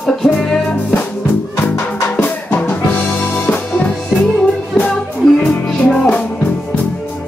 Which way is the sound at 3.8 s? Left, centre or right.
Centre.